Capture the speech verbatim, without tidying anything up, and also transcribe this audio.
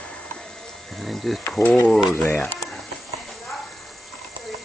And it just pours out.